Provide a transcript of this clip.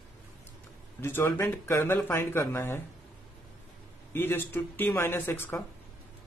Resolvent kernel find करना है e raise to t minus x का।